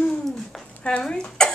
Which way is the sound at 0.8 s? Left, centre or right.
Centre.